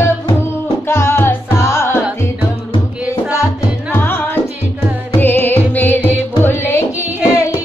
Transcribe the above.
प्रभु का साथ, डमरू के साथ नाच करे। मेरे भोले की है।